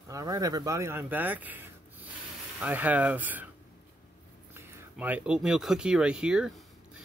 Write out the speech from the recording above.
All right, everybody, I'm back. I have my oatmeal cookie right here.